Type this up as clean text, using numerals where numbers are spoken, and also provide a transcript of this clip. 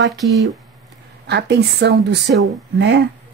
Aqui a tensão do seu, né?